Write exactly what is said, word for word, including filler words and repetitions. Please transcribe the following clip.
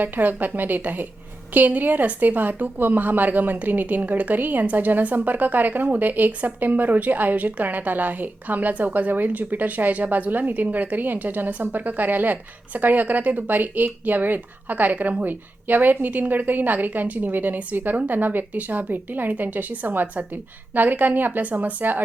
ठळक बातम्या देत आहे. केंद्रीय रस्ते वाहतूक व महामार्ग मंत्री नितीन गडकरी यांचा जनसंपर्क कार्यक्रम उद्या एक सप्टेंबर रोजी आयोजित करण्यात आला आहे. खामला चौकाजवळील ज्युपिटर शाळेच्या बाजूला नितीन गडकरी यांच्या जनसंपर्क कार्यालयात सकाळी अकरा ते दुपारी एक या वेळेत हा कार्यक्रम होईल. या वेळेत नितीन गडकरी नागरिकांची निवेदने स्वीकारून त्यांना व्यक्तिशः भेटतील आणि त्यांच्याशी संवाद साधतील. नागरिकांनी आपल्या समस्या.